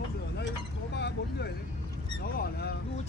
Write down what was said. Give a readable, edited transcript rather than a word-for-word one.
Ở đây có 3-4 người đấy. Nó bảo là.